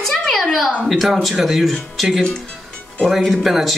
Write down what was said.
Açamıyorum. Tamam çık hadi yürü. Çekil. Oraya gidip ben açayım.